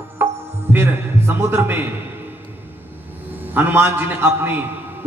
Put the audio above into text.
फिर समुद्र में हनुमान जी ने अपनी